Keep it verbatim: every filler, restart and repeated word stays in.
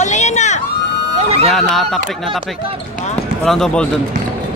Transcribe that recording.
Yan, nakatapik, natapik. Walang double dun.